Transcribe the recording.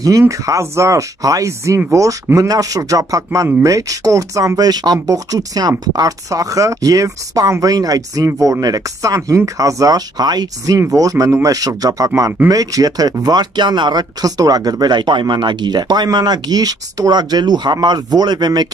5000 հայ զինվոր մնար շրջափակման մեջ, կործանվեր ամբողջությամբ Արցախը եւ սպանվեին այդ զինվորները։ 25,000 հայ զինվոր մնում էր շրջափակման մեջ, եթե վայրկյան առաջ չստորագրվեր այդ պայմանագիրը։ Պայմանագիր ստորագրելու համար որևէ մեկի